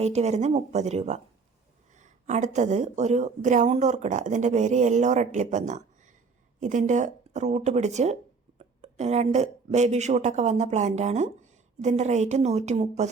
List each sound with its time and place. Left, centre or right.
0.0 s a woman's voice: right